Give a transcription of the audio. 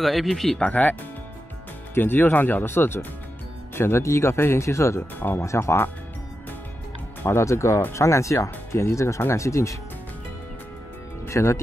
这个 APP 打开，点击右上角的设置，选择第一个飞行器设置啊，往下滑，滑到这个传感器啊，点击这个传感器进去，选择第。